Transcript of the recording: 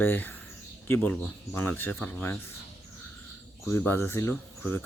কি বলবো, বাংলাদেশের পারফরমেন্স খুবই বাজে ছিল, খুবই।